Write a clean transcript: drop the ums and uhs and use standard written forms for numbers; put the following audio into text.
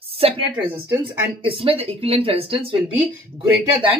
separate resistance, and इसमें the equivalent resistance will be greater than